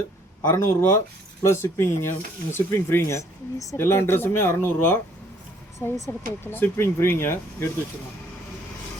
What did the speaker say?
600 ரூவா plus ஷிப்பிங்க, shipping ஃப்ரீங்க. எல்லா ட்ரெஸ்ஸுமே 600 ரூவா. சைஸ் எடுத்து வைக்கல. ஷிப்பிங் ஃப்ரீங்க. எடுத்து வச்சிடலாம்.